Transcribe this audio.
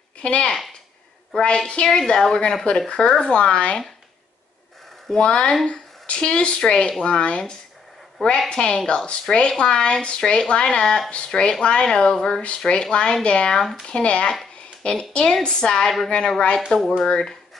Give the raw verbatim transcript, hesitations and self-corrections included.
Connect. Right here though, we're going to put a curved line, one, two straight lines, rectangle, straight line, straight line up, straight line over, straight line down, connect. And inside we're going to write the word